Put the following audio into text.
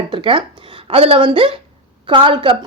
எடுத்திருக்கேன். அதில் வந்து 1/4 கப்.